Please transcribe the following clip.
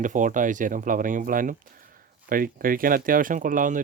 Photo അയച്ചു തരാം. Flowering പ്ലാന്റും കഴിക്കാൻ അത്യാവശ്യം കൊള്ളാവുന്ന.